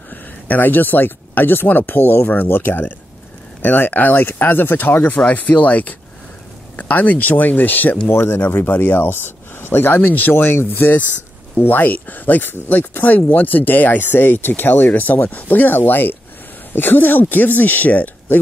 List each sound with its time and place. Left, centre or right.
0.1 s speech: left
8.1 s speech: left